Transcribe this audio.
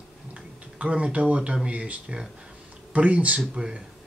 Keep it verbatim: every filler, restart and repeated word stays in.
Кроме того, там есть принципы.